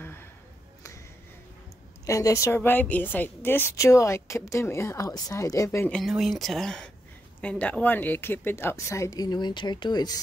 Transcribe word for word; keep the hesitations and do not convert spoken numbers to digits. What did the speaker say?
And they survive inside. This two, I keep them in outside even in winter. And that one, I keep it outside in winter too. It's